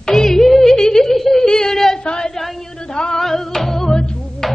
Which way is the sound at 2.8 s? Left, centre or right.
Centre.